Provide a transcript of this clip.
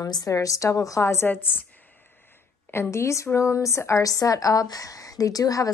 There's double closets, and these rooms are set up. They do have a